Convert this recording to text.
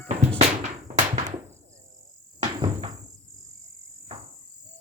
Pag-asa.